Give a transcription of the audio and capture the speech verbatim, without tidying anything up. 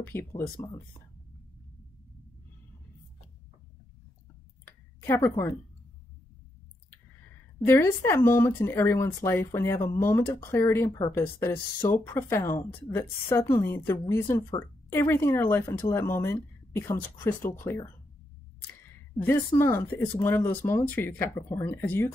People this month. Capricorn. There is that moment in everyone's life when they have a moment of clarity and purpose that is so profound that suddenly the reason for everything in their life until that moment becomes crystal clear. This month is one of those moments for you, Capricorn, as you